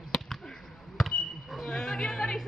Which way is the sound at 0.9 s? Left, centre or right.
Centre.